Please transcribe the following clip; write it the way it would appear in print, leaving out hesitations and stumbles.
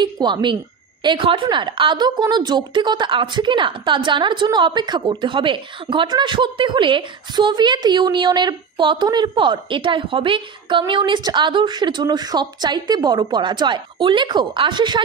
কোয়ামিং। এ ঘটনার আদৌ কোনো যৌক্তিকতা আছে কিনা তা জানার জন্য অপেক্ষা করতে হবে। ঘটনা সত্যি হলে সোভিয়েত ইউনিয়নের পতনের পর এটাই হবে কমিউনিস্ট আদর্শের জন্য সবচাইতে বড় পরাজয়। উল্লেখ্য, 80 সালে।